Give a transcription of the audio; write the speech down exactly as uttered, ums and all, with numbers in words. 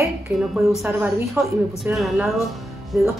Que no puede usar barbijo y me pusieron al lado de dos.